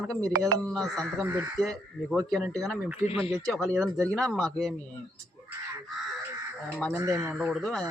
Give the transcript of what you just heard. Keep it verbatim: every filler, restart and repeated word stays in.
కనుక మీరు ఏదన్నా సంతకం పెడితే మీకు ఓకేనంటే కనుక మేము ట్రీట్మెంట్ తెచ్చి ఒకవేళ ఏదైనా జరిగినా మాకేమి మా మీద ఏమి ఉండకూడదు.